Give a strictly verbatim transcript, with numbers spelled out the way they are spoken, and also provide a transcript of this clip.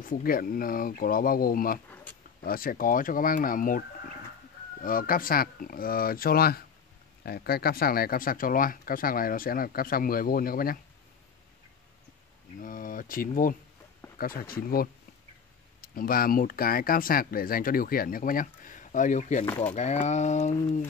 Phụ kiện của nó bao gồm sẽ có cho các bác là một cáp sạc cho loa. Đấy, cái cáp sạc này cáp sạc cho loa, cáp sạc này nó sẽ là cáp sạc mười vôn nha các bác nhé. chín vôn, cáp sạc chín vôn. Và một cái cáp sạc để dành cho điều khiển nha các bác nhé. Ờ, điều khiển của cái.